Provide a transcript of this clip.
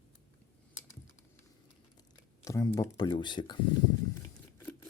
Треба плюсик.